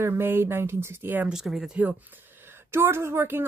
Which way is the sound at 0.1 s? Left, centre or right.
Right.